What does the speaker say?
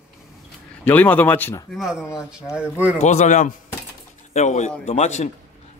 Jel ima domaćina? Ima domaćina, ajde, bujrum. Pozdravljam. Evo ovo je domaćin.